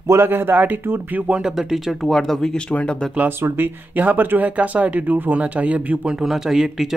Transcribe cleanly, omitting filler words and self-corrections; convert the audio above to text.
बोला गया है the attitude view point of the teacher toward the weak student of the class should be. यहाँ पर जो है कैसा एटीट्यूड होना चाहिए, व्यू पॉइंट होना चाहिए एक टीचर।